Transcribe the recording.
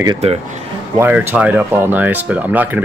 Get the wire tied up all nice, but I'm not going to